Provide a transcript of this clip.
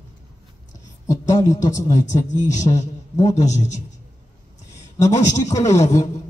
Oddali to, co najcenniejsze, młode życie. Na moście kolejowym.